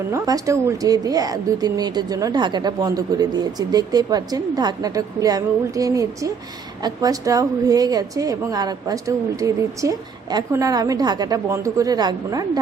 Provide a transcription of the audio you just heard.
পাশটা উল্টিয়ে দিয়ে 2-3 মিনিটের জন্য ঢাকাটা বন্ধ করে দিয়েছি। দেখতেই পাচ্ছেন ঢাকনাটা খুলে আমি উল্টিয়ে নিচ্ছি। এক পাশটা হয়ে গেছে এবং আর এক পাশটা উল্টিয়ে দিচ্ছি। এখন আর আমি ঢাকাটা বন্ধ করে রাখবো না।